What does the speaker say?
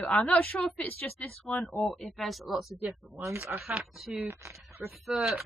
I'm not sure if it's just this one or if there's lots of different ones. I have to refer